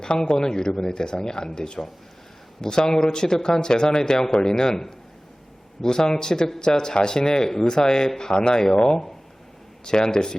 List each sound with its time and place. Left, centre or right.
0.3 s speech: left
5.8 s speech: left